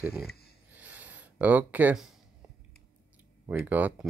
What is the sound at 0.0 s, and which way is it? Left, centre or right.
Speech, centre.